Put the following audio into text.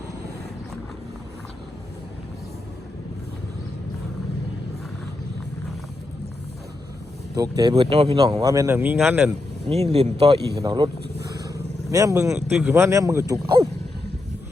ตกใจเบิดเนาะพี่น้องว่าแม่นมีงานนั่นมีเล่นต่ออีกเนาะรถ เนี่ยมึงตื่นขึ้นมาเนี่ยมึงก็จุกเอ้า